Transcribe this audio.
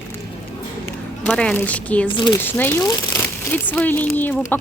Варенички з вишнею від своєї лінії в